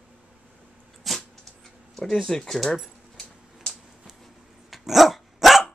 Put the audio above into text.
What is it, Curb?